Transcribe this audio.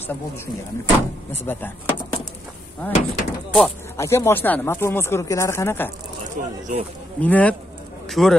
Bo'ldi shunga nisbatan. Xo'p, aka, mashinani motor коробка lari qanaqa? Zo'r. Minib ko'rib.